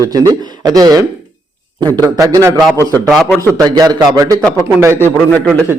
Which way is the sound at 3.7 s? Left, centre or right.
Right.